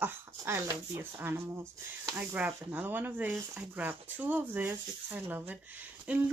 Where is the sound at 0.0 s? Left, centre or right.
Right.